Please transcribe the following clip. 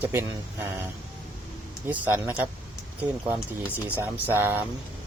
จะเป็น นิสสันนะครับคลื่นความถี่ 433